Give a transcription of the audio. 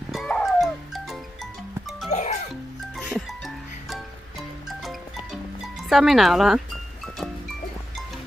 ซ่าไม่หนาวเหรอคะ?